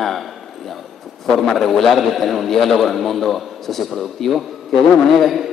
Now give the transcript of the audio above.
Forma regular de tener un diálogo en el mundo socioproductivo, que de alguna manera